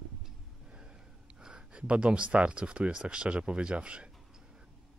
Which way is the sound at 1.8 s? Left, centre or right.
Right.